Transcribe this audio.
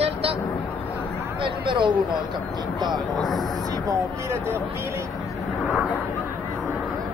Scelta è il numero 1, il capitano Simon Pili.